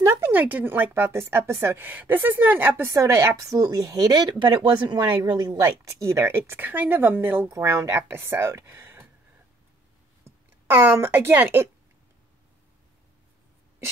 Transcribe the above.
Nothing I didn't like about this episode. This is not an episode I absolutely hated, but it wasn't one I really liked either. It's kind of a middle ground episode. Again, it